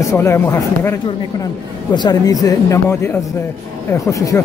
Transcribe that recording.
ساله مو هفت میوه را جور می‌کنن و سر میز نماد از خصوصیات.